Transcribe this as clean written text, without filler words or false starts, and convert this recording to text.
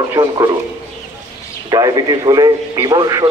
অর্জন করুন। ডায়াবেটিস হলে বিমর্ষ।